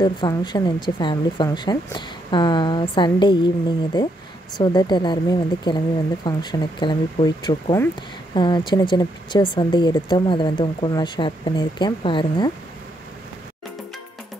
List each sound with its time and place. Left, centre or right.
0.0 s a woman's voice: centre